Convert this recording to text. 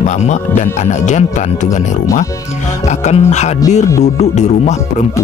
Mamak dan anak jantan teganai rumah akan hadir duduk di rumah perempuan.